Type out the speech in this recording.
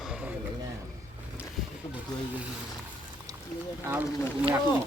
તો બધું આવી ગયું. આ બધું.